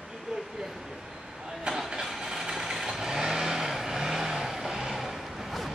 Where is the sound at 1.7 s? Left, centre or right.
Centre.